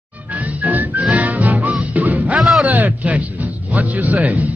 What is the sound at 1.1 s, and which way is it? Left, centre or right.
Music, right.